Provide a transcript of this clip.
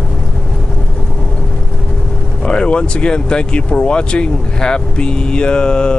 All right, once again, thank you for watching. Happy